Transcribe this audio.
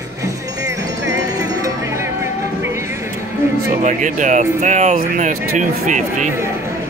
So if I get to 1,000, that's 250.